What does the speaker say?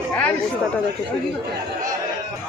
অবস্থাটা দেখো শুধু।